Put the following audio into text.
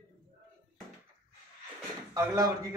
अगला वर्गीकरण।